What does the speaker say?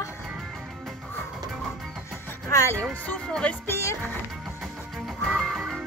Allez, on souffle, on respire.